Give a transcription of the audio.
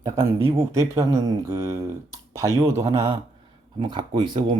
약간 미국 대표하는 그 바이오도 하나 한번 갖고 있어 보면.